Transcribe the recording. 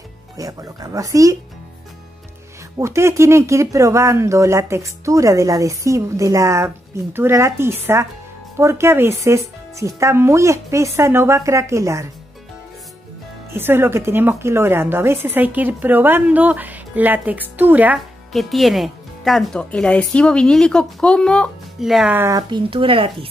Voy a colocarlo así. Ustedes tienen que ir probando la textura del adhesivo, de la pintura a la tiza, porque a veces si está muy espesa no va a craquelar. Eso es lo que tenemos que ir logrando. A veces hay que ir probando la textura que tiene tanto el adhesivo vinílico como la pintura a la tiza.